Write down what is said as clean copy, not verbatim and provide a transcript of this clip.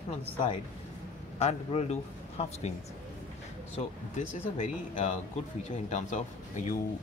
On the side, and it will do half screens. So this is a very good feature in terms of you.